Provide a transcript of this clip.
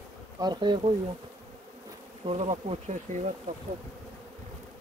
Arkaya koy ya. Şurada bak bohça şey var. Kapı.